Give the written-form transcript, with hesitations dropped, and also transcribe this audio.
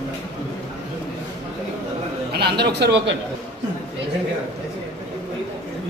అన్న, అందరూ ఒకసారి ఒకండి.